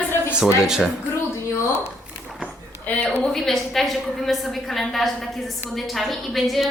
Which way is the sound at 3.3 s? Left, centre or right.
Centre.